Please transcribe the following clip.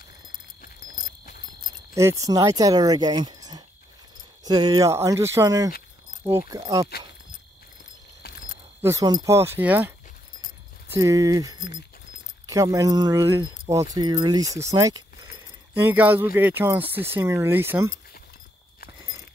It's Nightadder again. So yeah, I'm just trying to walk up this one path here to come and to release the snake. And you guys will get a chance to see me release him.